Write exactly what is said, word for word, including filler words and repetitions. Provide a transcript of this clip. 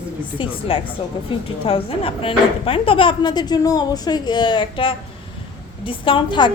Six lakhs okay fifty thousand আপনারা নিতে পারেন তবে আপনাদের জন্য অবশ্যই আহ, একটা ডিসকাউন্ট থাকবে।